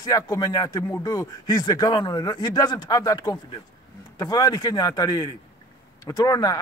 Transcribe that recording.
Ya kũmenya atĩ mũndũ ũyũ, he is the governor. He doesn't have that confidence. Tafadhali Kenyatta, rĩrĩ tũrona.